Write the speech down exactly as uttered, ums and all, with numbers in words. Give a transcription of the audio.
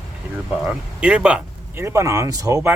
일 번, 일 번, 일 번은 소반.